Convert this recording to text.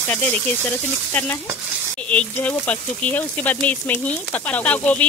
कर दे। देखिए इस तरह से मिक्स करना है। एक जो है वो पक चुकी है। उसके बाद में इसमें ही पत्ता गोभी।